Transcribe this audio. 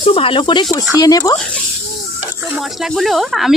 একটু ভালো করে কষিয়ে নেব। তো মশলাগুলো আমি